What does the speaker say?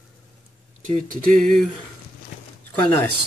It's quite nice.